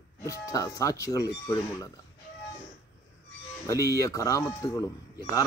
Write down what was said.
ദൃഷ്ട സാക്ഷികൾ ഇപ്പോഴുമുള്ളത്. വലിയ കറാമത്തുകളും യഥാർത്ഥ.